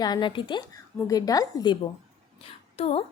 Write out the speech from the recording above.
রান্নাটিতে মুগের ডাল দেব। তো।